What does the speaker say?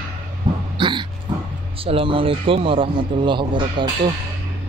Assalamualaikum warahmatullahi wabarakatuh.